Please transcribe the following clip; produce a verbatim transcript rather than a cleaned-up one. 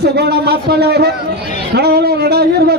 ಗೌಡ ಮಾತ್ಪಳ್ಳಿ ಅವರು ಕಣದಲ್ಲಿ ರೆಡಿಯಾಗಿರ್ಬೇಕು.